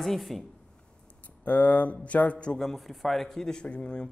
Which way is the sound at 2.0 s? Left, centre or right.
Left.